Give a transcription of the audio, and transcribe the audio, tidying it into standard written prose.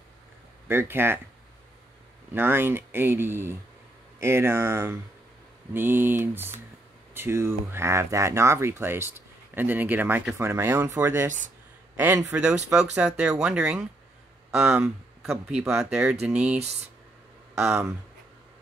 Bearcat 980. It needs to have that knob replaced, and then I get a microphone of my own for this. And for those folks out there wondering, a couple people out there, Denise,